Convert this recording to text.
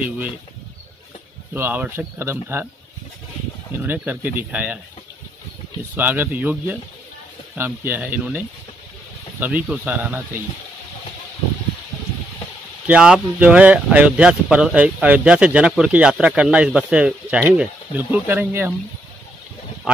हुए जो आवश्यक कदम था इन्होंने करके दिखाया है। ये स्वागत योग्य काम किया है इन्होंने, सभी को सराहना चाहिए। क्या आप जो है अयोध्या से जनकपुर की यात्रा करना इस बस से चाहेंगे? बिल्कुल करेंगे हम।